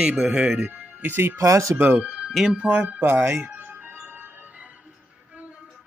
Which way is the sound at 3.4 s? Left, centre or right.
Right.